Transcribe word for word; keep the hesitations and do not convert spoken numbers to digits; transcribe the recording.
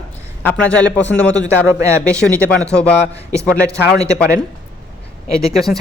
আপনারা চাইলে পছন্দ মতো যদি আরও বেশিও নিতে পারেন অথবা স্পটলাইট ছাড়াও নিতে পারেন। এই দেখতে পাচ্ছেন।